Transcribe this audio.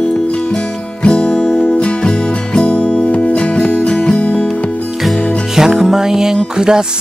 100万円くださ。